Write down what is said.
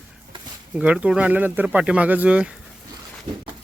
घड तोडून आणल्यानंतर पाठीमागं जो.